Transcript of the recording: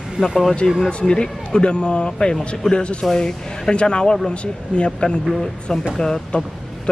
Nah, kalau Ci melihat sendiri udah mau apa ya, maksudnya udah sesuai rencana awal belum sih menyiapkan Glow sampai ke top?